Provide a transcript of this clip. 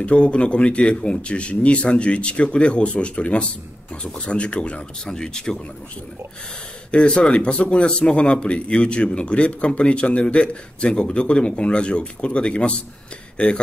東北のコミュニティ FM を中心に31局で放送しております。あ、そっか、30局じゃなくて31局になりましたね。さらにパソコンやスマホのアプリ、YouTube のグレープカンパニーチャンネルで全国どこでもこのラジオを聞くことができます。